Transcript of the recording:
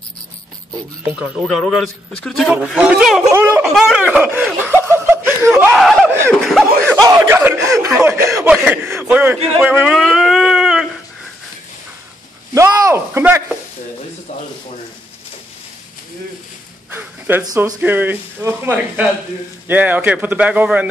Oh god, oh god, oh god, it's gonna take off. It's oh, oh no, oh no! Oh god! Wait, wait, wait, wait, wait, wait, wait, wait. No! Come back! At least it's out of the corner. That's so scary. Oh my god, dude. Yeah, okay, put the bag over and